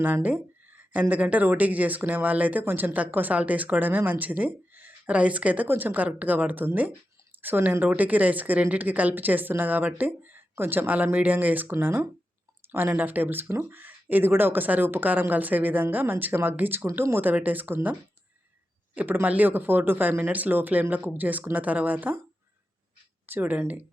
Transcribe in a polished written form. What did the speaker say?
అండి. ఎందుకంటే రోటీకి చేసుకునే వాళ్ళైతే కొంచెం తక్కువ సాల్ట్ వేసుకోవడమే మంచిది. రైస్కి అయితే కొంచెం కరెక్ట్గా పడుతుంది. సో నేను రోటీకి రైస్కి రెండింటికి కలిపి చేస్తున్నా కాబట్టి కొంచెం అలా మీడియంగా వేసుకున్నాను, 1.5 టేబుల్ స్పూను. ఇది కూడా ఒకసారి ఉప్పు కారం కలిసే విధంగా మంచిగా మగ్గించుకుంటూ మూత పెట్టేసుకుందాం. ఇప్పుడు మళ్ళీ ఒక 4 to 5 minutes లో ఫ్లేమ్లో కుక్ చేసుకున్న తర్వాత చూడండి.